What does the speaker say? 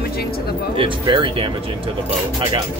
Damaging to the boat? It's very damaging to the boat. I got